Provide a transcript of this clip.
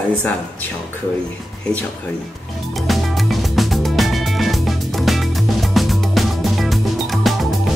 沾上巧克力，黑巧克力。